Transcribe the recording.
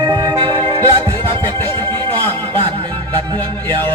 และถือว่าเป็นเด้อพี่น้องบ้านหนึ่งกันเมืองเดียว